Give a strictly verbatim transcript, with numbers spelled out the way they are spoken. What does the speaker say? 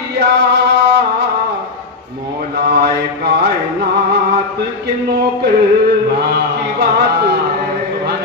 मौलाए कायनात के नौकर की बात है।